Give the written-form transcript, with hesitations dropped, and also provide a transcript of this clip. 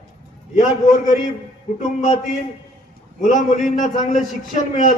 या गोरगरीब कुटुंबातील मुला मुलींना चांगलं शिक्षण मिळालं.